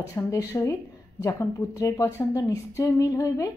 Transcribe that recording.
পছন্দের সহিত যখন পুত্রের পছন্দ নিশ্চয় মিল হইবে।